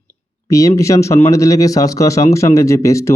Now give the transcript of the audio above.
PM Kisan Samman Nidhi লিখে search করার সঙ্গে সঙ্গে যে পেজটি